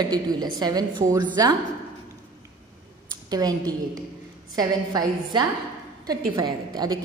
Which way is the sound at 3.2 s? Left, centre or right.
Centre.